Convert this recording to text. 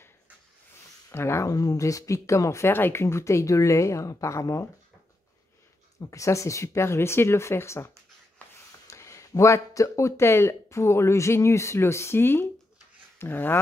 Voilà, on nous explique comment faire avec une bouteille de lait, hein, apparemment. Donc ça, c'est super. Je vais essayer de le faire, ça. Boîte hôtel pour le Genius Loci. Voilà.